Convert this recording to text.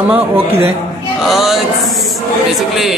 हो कितें? It's basically.